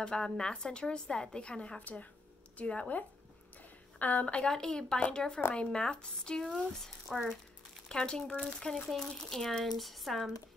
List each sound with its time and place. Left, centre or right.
0.0 s a woman's voice: left
1.8 s speech: left
2.5 s speech: left
4.4 s a woman's voice: centre
7.1 s speech: centre
7.9 s a woman's voice: left
8.8 s speech: centre